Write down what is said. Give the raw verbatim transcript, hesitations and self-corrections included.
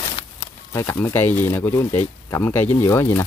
Phải cầm cái cây gì nè cô chú anh chị, cầm cái cây chính giữa gì nè.